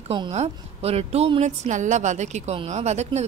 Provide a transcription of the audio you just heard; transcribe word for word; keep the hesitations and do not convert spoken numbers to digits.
ஒரு two minutes நல்லா வதக்கிக்கோங்க. வதக்குனதுக்கு.